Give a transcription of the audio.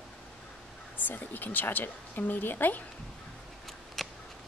so that you can charge it immediately.